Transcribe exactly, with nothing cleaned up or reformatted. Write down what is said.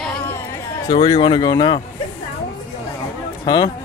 So where do you want to go now? Huh?